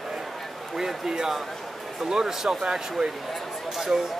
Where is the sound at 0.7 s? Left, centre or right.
Centre.